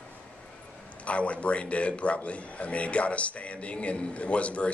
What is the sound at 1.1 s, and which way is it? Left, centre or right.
A man's voice, left.